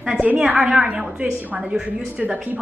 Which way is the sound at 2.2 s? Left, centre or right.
Right.